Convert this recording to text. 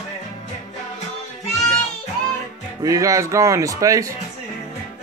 Where you guys going? To space?